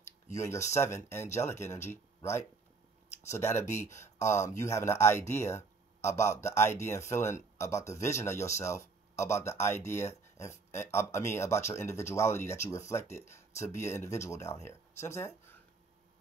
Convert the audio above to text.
You and your 7 angelic energy, right? So that'll be you having an idea about the idea and feeling about the vision of yourself, about the idea and I mean about your individuality that you reflected to be an individual down here. See what I'm saying?